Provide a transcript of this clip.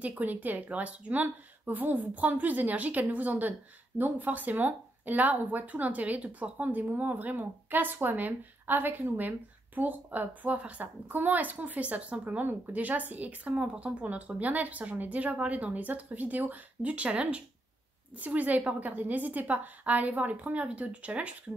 Connectée avec le reste du monde vont vous prendre plus d'énergie qu'elles ne vous en donnent. Donc forcément, là, on voit tout l'intérêt de pouvoir prendre des moments vraiment qu'à soi-même, avec nous-mêmes, pour pouvoir faire ça. Comment est-ce qu'on fait ça tout simplement? Donc déjà, c'est extrêmement important pour notre bien-être, ça j'en ai déjà parlé dans les autres vidéos du challenge. Si vous ne les avez pas regardées, n'hésitez pas à aller voir les premières vidéos du challenge, parce que